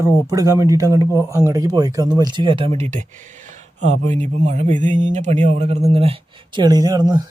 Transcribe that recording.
Rope എടുക്കാൻ വേണ്ടിയിട്ട് അങ്ങോട്ടേക്ക് പോയേക്കാം, ഒന്ന് വലിച്ച് കയറ്റാൻ വേണ്ടിയിട്ടേ. അപ്പോൾ ഇനിയിപ്പോൾ മഴ പെയ്ത് കഴിഞ്ഞ് കഴിഞ്ഞാൽ പണി അവിടെ കിടന്ന് ഇങ്ങനെ ചെളിയിൽ കിടന്ന്.